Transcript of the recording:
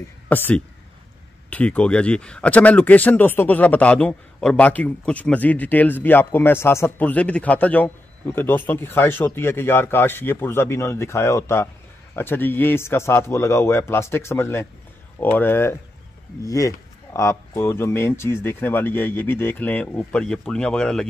80, ठीक हो गया जी। अच्छा, मैं लोकेशन दोस्तों को ज़रा बता दूं और बाकी कुछ मज़ीद डिटेल्स भी आपको मैं साथ साथ पुर्जे भी दिखाता जाऊं, क्योंकि दोस्तों की ख्वाहिश होती है कि यार काश ये पुर्ज़ा भी इन्होंने दिखाया होता। अच्छा जी, ये इसका साथ वो लगा हुआ है प्लास्टिक समझ लें, और ये आपको जो मेन चीज़ देखने वाली है ये भी देख लें। ऊपर ये पुलियाँ वगैरह लगी।